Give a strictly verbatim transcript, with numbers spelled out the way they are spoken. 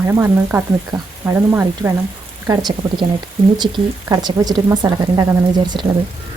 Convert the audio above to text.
മഴ മാറുന്നത് കാത്തു നിൽക്കുക. മഴ ഒന്ന് മാറിയിട്ട് വേണം കടച്ചക്ക പൊട്ടിക്കാനായിട്ട്. ഇന്ന് ഉച്ചയ്ക്ക് കടച്ചക്ക വെച്ചിട്ടൊരു മസാലക്കറി ഉണ്ടാക്കാമെന്നാണ് വിചാരിച്ചിട്ടുള്ളത്.